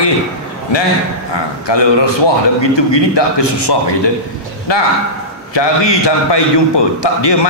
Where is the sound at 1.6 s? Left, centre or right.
Left.